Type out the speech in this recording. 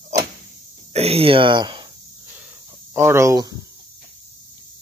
A auto.